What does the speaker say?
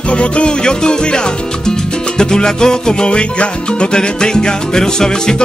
Como tú, yo tú, mira. Yo tú la cojo como venga, no te detenga, pero suavecito.